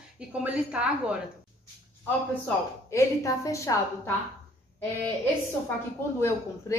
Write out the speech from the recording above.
E como ele tá agora. Ó, pessoal, ele tá fechado, tá? Esse sofá aqui, quando eu comprei,